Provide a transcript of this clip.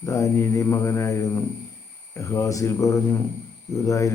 ദാനിന്റെയും മകനായിരുന്നു. യഹസീയേൽ പറഞ്ഞു, യൂദായിൽ.